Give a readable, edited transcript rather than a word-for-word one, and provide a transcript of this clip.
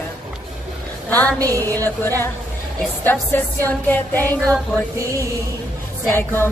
Pa' mi locura, esta obsesión que tengo por ti se ha.